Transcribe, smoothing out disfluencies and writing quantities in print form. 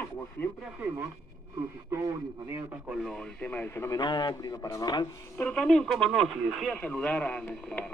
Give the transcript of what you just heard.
Como siempre hacemos, sus historias, anécdotas con el tema del fenómeno ovni, lo paranormal, pero también, como no, si desea saludar a nuestra